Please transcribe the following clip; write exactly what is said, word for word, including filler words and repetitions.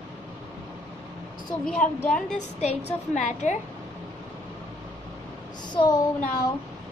So we have done the states of matter. So now.